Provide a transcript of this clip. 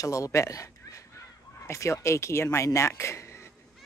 A little bit. I feel achy in my neck.